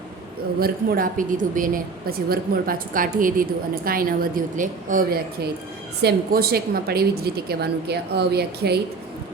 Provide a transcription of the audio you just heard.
વર્ગમૂળ આપી દીધું બેને, પછી વર્ગમૂળ પાછું કાઢી દીધું અને કાંઈ ન વધ્યું એટલે અવ્યાખ્યાયિત. સેમ કોસેકમાં પણ એવી જ રીતે કહેવાનું કે અવ્યાખ્યાયિત.